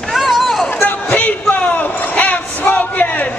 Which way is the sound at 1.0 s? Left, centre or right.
Left.